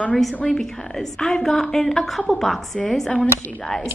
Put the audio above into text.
Recently because I've gotten a couple boxes. I want to show you guys.